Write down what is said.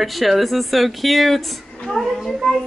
Show. This is so cute. How did you guys